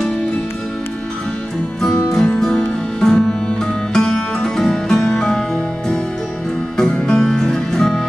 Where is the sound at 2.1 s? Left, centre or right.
Centre.